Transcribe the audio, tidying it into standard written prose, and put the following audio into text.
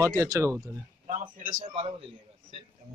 बहुत ही अच्छा कबूतर है।